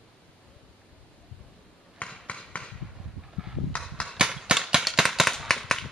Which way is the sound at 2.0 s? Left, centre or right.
Left.